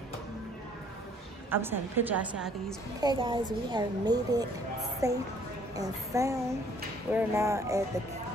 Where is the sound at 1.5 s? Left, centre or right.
Centre.